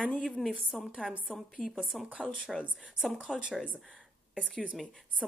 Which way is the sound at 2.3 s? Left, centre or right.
Centre.